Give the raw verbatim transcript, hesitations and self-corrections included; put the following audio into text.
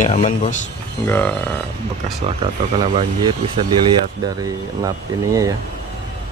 Ya, aman bos, nggak bekas laka atau kena banjir, bisa dilihat dari nat ininya ya.